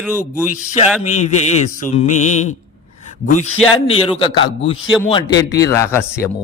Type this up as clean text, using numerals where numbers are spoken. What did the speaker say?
గుహ్యమిదే సుమ్మి. గుహ్యాన్ని ఎరుకక, గుహ్యము అంటే ఏంటి? రహస్యము.